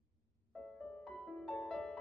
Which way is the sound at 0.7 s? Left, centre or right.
Centre.